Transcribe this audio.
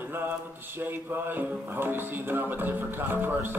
In love with the shape of you. I hope you see that I'm a different kind of person.